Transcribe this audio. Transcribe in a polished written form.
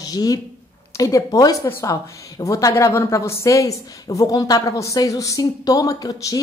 E depois, pessoal, eu vou estar gravando pra vocês, eu vou contar pra vocês o sintoma que eu tive.